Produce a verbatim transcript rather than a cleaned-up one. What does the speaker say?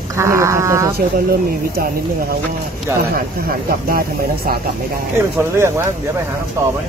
ครับ ในโซเชียลก็เริ่มมีวิจารณ์นิดนึงนะครับว่าทหารทหารกลับได้ทำไมนักศึกษากลับไม่ได้ นี่เป็นคนเรื่องมั้งเดี๋ยวไปหาคำตอบมา